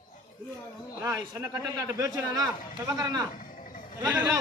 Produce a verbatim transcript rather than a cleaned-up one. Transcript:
అన్నా, ఈ సన్న కట్టంతా అటు బేర్చునా ప్రభాకర్ అన్న.